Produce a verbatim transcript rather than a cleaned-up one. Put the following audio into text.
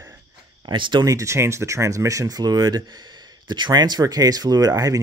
I still need to change the transmission fluid. The transfer case fluid, I haven't